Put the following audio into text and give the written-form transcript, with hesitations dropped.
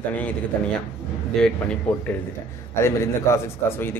தனியாக, இதுக்கு தனியாக டிவைட் பண்ணி போட்டு எழுதிட்டேன். அதேமாதிரி இந்த cos X cos Y.